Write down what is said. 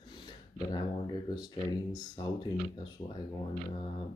But I wanted to study in South India, so I gone.